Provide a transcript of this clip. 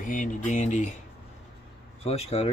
Handy dandy flush cutter.